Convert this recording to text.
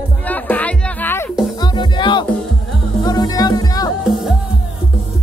เบียร์ขาย เบียร์ขาย เอาเดี๋ยว เอาเดี๋ยว เดี๋ยว